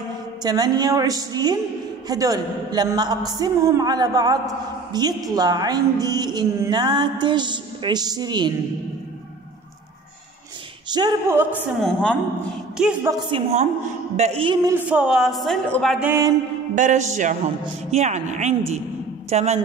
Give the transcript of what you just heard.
28. هدول لما أقسمهم على بعض بيطلع عندي الناتج 20. جربوا اقسموهم. كيف بقسمهم؟ بقيم الفواصل وبعدين برجعهم. يعني عندي 8.